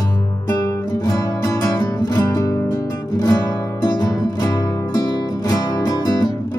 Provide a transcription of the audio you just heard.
(no speech)